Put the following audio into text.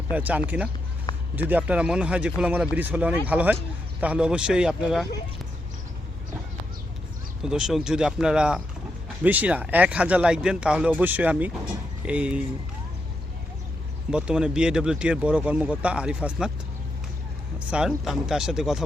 আপনারা চান কিনা। যদি আপনারা মনে হয় যে খোলামোড়া ব্রিজ হলে অনেক ভালো হয়, তাহলে অবশ্যই আপনারা, তো দর্শক যদি আপনারা বেশি না 1000 লাইক দেন, তাহলে অবশ্যই আমি এই বর্তমানে বিআইডব্লিউটিএ এর বড় কর্মকর্তা আরিফ হাসনাত স্যার, আমি তার সাথে কথা।